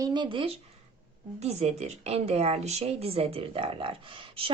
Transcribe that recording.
Nedir? Dizedir. En değerli şey dizedir derler.